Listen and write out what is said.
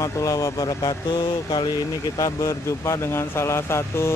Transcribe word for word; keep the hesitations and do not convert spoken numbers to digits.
Warahmatullahi wabarakatuh. Kali ini kita berjumpa dengan salah satu